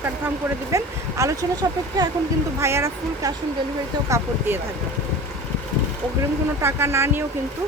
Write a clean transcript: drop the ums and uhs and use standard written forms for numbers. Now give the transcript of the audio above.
Confirm করে দিবেন। আলোচনা সাপেক্ষে এখন কিন্তু ভাইয়ারা full cash on ডেলিভারিতেও কাপড় দিয়ে থাকে, অগ্রিম কোনো টাকা না নিয়েও কিন্তু।